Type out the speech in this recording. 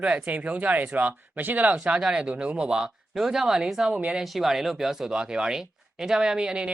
အတွက်အချိန်ဖြုန်းကြတယ်ဆိုတာမရှိသလောက်ရှားကြတဲ့သူနှစ်ဦးမဟုတ်ပါ။လူကြမှာလေးစားမှုအများနဲ့ရှိပါတယ်လို့ပြောဆိုသွားခဲ့ပါတယ်။အင်တာမီယာမီအနေနဲ့